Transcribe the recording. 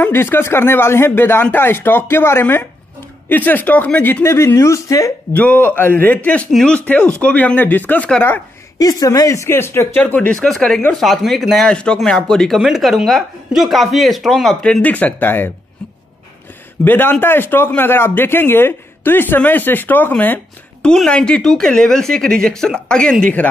हम डिस्कस करने वाले हैं वेदांता स्टॉक के बारे में। इस स्टॉक में जितने भी न्यूज थे, जो लेटेस्ट न्यूज थे, उसको भी हमने डिस्कस करा। इस समय इसके स्ट्रक्चर को डिस्कस करेंगे और साथ में एक नया स्टॉक मैं आपको रिकमेंड करूंगा जो काफी स्ट्रॉन्ग अपट्रेंड दिख सकता है। वेदांता स्टॉक में अगर आप देखेंगे तो इस समय इस स्टॉक में 292 के लेवल से एक रिजेक्शन अगेन दिख रहा।